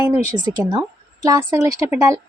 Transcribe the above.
എന്ന് വിശ്വസിക്കുന്നു. ക്ലാസ്സുകൾ ഇഷ്ടപ്പെട്ടാൽ